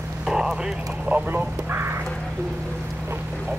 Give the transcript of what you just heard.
Havriest, ambulance.